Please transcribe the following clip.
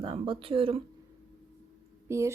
Batıyorum. 1.